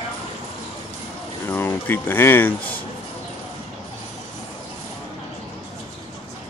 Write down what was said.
You know, peep the hands.